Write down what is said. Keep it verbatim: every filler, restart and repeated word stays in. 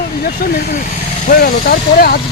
Election হয়ে গেল, তারপরে আজ।